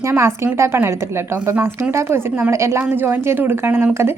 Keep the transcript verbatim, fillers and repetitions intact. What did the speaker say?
ഞാൻ മാസ്കിംഗ് ടാപ്പാണ് എടുത്തിട്ടുള്ളത് കേട്ടോ. അപ്പോൾ മാസ്കിംഗ് ടാപ്പ് വെച്ചിട്ട് നമ്മൾ എല്ലാം ഒന്ന് ജോയിൻ ചെയ്ത് കൊടുക്കുകയാണെങ്കിൽ നമുക്കത്.